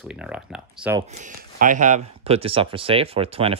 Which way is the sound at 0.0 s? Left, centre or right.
Centre.